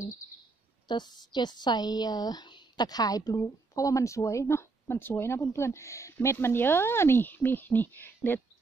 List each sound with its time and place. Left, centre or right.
0.8 s a woman's voice: left